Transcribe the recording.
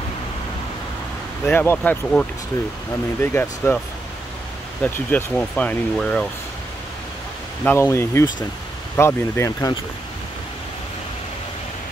They have all types of orchids too. I mean, they got stuff that you just won't find anywhere else. Not only in Houston, probably in the damn country.